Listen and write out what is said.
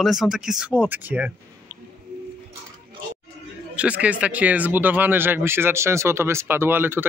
One są takie słodkie. Wszystko jest takie zbudowane, że jakby się zatrzęsło, to by spadło, ale tutaj